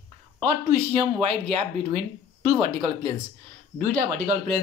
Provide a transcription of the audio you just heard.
A 2 cm wide gap between two vertical planes, दुईवटा vertical plain.